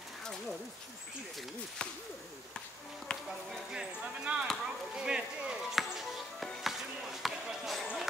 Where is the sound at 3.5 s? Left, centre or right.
Centre.